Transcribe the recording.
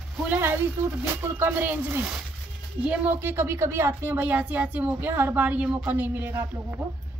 Full heavy suit बिल्कुल कम range में। ये मौके कभी कभी आते हैं भाई, ऐसे ऐसे मौके, हर बार ये मौका नहीं मिलेगा आप लोगों को।